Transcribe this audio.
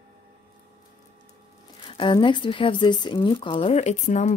Next we have this new color. It's